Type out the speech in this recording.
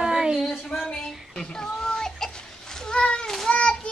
Birthday na si Mami.